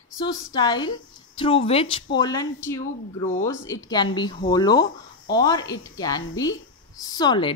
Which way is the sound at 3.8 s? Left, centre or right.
Centre.